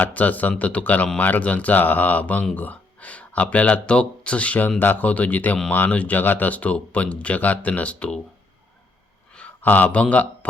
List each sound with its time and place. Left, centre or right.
0.0 s a man's voice: left
9.6 s speech: left